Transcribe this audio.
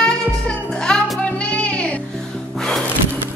1000 abonnees.